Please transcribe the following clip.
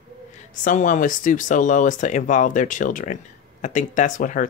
Someone would stoop so low as to involve their children. I think that's what hurt.